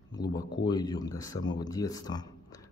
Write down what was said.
Глубоко идем до самого детства.